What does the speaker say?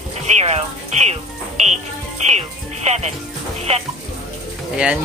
0 2 8 2 7 7. Ayan.